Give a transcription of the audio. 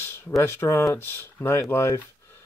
Restaurants, nightlife.